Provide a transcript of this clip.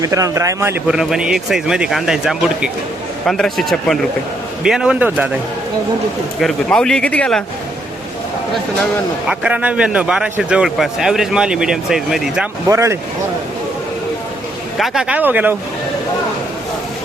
मित्रांनो, ड्राय माल आहे पूर्णपणे. एक साईज मध्ये कांदा आहे, जांबुडके, 1556 रुपये. बियाणं कोणतं होतं दादा हे? घरगुती. माऊली, किती गेला? 1199. 1199, 1200 जवळपास. ॲव्हरेज माल आहे मीडियम साईज मध्ये. जाम बोराळे. काका, काय भाव गेला हो?